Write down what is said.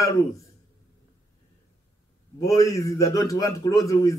Boys that don't want to close with.